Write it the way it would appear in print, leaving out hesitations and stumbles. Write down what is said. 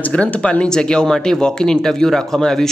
ગ્રંથપાલની જગ્યાઓ માટે walk in interview રાખવામાં આવ્યું.